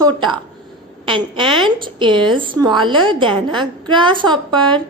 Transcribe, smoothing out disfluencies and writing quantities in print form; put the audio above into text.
Chota. An ant is smaller than a grasshopper.